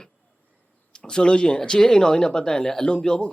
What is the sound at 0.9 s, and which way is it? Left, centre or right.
Speech, left.